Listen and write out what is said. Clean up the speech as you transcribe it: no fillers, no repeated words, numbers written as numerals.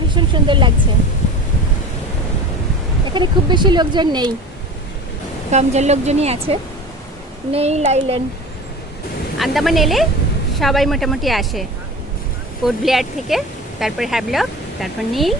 ভীষণ সুন্দর লাগছে। এখানে খুব বেশি লোকজন নেই, কমজন লোকজনই আছে। Nail island. আন্দামান এলে সবাই মোটামুটি আসে, পোর্ট ব্লেয়ার থেকে, তারপর হ্যাভলক, তারপর নীল।